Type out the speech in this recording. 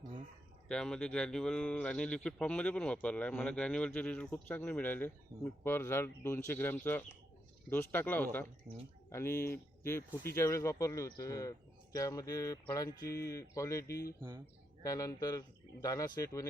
त्यामध्ये ग्रॅन्युअल आणि लिक्विड फॉर्ममध्ये पण वापरला आहे. मला ग्रॅन्युअलचे रिझल्ट खूप चांगले मिळाले. मी पर झाड 200 ग्रॅमचा डोस टाकला होता आणि ते फुटीच्या वेळेस वापरले होते. त्यामध्ये फळांची क्वालिटी, त्यानंतर दाणा सेट होणे.